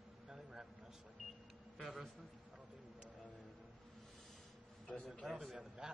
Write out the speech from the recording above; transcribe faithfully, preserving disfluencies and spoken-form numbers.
I think we're having wrestling. Yeah, wrestling? I don't think we got. Just in I don't think we have the mat.